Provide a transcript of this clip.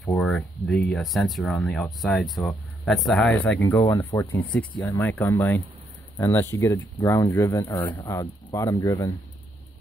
For the sensor on the outside. So that's the highest I can go on the 1460 on my combine, unless you get a ground driven or bottom driven.